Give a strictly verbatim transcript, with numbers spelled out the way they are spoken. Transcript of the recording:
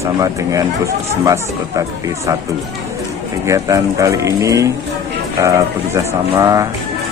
Sama dengan Puskesmas Kotagede satu. Kegiatan kali ini uh, bekerjasama.